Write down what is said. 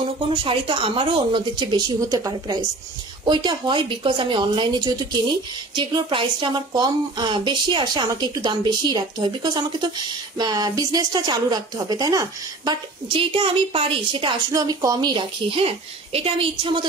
কোনো কোনো শাড়ি তো আমারও অন্যদের চেয়ে বেশি হতে পারে প্রাইস, ওইটা হয় because আমি অনলাইনে যেহেতু কিনি, যেগুলোর প্রাইসটা আমার কম বেশি আসে, আমাকে একটু দাম বেশিই রাখতে হয়, because আমাকে তো বিজনেসটা চালু রাখতে হবে, তাই না? বাট যেটা আমি পারি সেটা আসলে আমি কমই রাখি। হ্যাঁ, এটা আমি ইচ্ছা মতো।